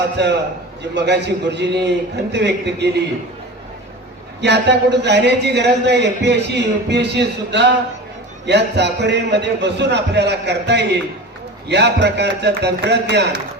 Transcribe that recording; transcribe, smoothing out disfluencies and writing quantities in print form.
जे मगाशी गुरुजींनी खंत व्यक्त केली की आता कुठे जाण्याची गरज नाही, MPSC UPSC सुद्धा या चाकोरीमध्ये बसून आपल्याला करता येईल. या प्रकारचं तंत्रज्ञान.